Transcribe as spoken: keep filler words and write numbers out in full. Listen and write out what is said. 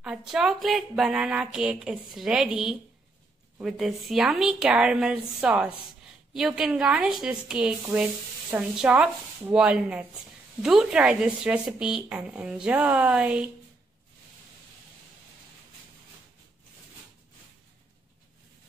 Our chocolate banana cake is ready with this yummy caramel sauce. You can garnish this cake with some chopped walnuts. Do try this recipe and enjoy.